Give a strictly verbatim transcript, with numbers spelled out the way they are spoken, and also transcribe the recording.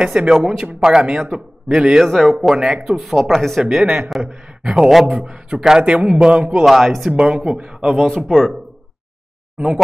Receber algum tipo de pagamento, beleza, eu conecto só para receber, né? É óbvio, se o cara tem um banco lá, esse banco, vamos supor, não.